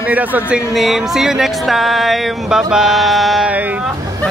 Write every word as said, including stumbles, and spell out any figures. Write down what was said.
선생님. See you next time. Bye-bye.